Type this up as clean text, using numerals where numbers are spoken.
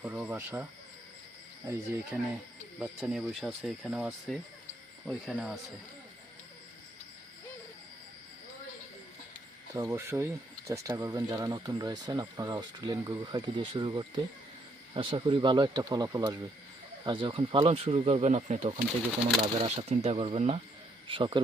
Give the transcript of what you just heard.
বড় বাসা। এই যে এখানে বাচ্চা নিয়ে বসে আছে, এখানেও আছে, ওইখানেও আছে। তো অবশ্যই চেষ্টা করবেন যারা নতুন রয়েছেন আপনারা অস্ট্রেলিয়ান ঘুঘু পাখি দিয়ে শুরু করতে। আশা করি ভালো একটা ফলাফল আসবে। আর যখন পালন শুরু করবেন আপনি, তখন থেকে কোনো লাভের আশা চিন্তা করবেন না, শখের।